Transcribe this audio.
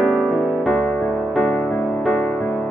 (no speech)